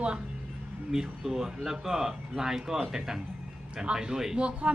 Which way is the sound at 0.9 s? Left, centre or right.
Centre.